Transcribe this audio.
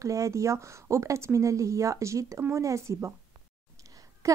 العادية وباثمنه اللي هي جد مناسبة.